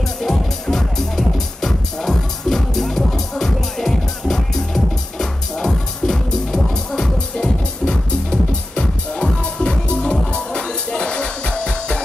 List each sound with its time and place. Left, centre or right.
0.2 s music: centre